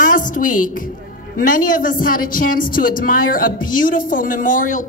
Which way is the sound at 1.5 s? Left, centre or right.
Left.